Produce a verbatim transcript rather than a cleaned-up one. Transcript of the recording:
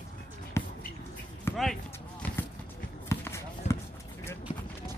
Right. You're good.